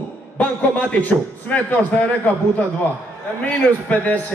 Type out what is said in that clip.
Bankomatiću. Sve to što je rekao puta dva. Minus 50.